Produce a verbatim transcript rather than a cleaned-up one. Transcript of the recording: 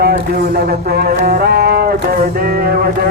जीवलग सोयरा, जय देव जय.